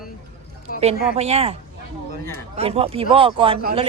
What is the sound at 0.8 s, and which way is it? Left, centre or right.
Speech, centre.